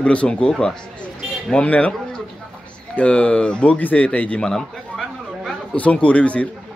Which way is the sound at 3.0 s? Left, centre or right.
Left.